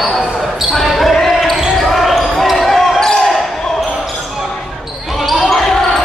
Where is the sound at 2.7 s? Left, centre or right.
Centre.